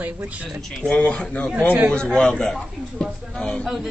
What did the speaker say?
Which Doesn't change. Cuomo, no, Cuomo was a while back. Talking to us, they're not Oh,